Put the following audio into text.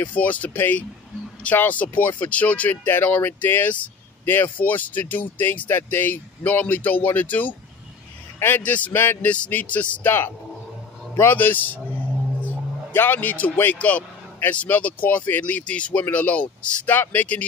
Forced to pay child support for children that aren't theirs. They're forced to do things that they normally don't want to do. And this madness needs to stop. Brothers, y'all need to wake up and smell the coffee and leave these women alone. Stop making